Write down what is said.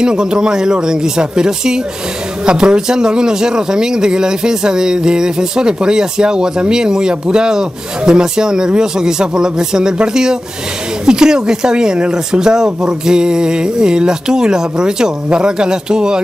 No encontró más el orden quizás, pero sí aprovechando algunos yerros también de que la defensa de Defensores por ahí hacía agua también, muy apurado, demasiado nervioso quizás por la presión del partido. Y creo que está bien el resultado porque las tuvo y las aprovechó. Barracas las tuvo.